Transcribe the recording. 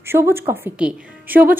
সবুজ কফি কি? সবুজ